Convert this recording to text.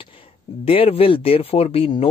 There will therefore be no